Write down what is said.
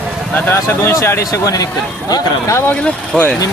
नाहीतर अशा 200-250 गोण्या निघतात एकराला. होय.